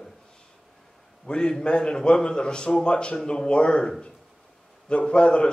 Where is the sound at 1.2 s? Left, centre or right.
Left.